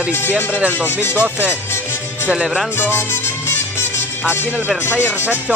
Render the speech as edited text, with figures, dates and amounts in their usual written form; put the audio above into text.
Diciembre del 2012, celebrando aquí en el Versailles Reception.